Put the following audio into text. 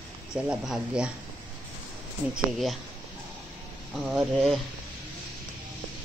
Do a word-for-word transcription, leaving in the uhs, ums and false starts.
चला भाग गया, नीचे गया। और।